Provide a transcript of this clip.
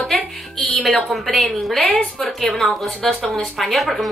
Potter y me lo compré en inglés porque, bueno, vosotros tengo en español porque me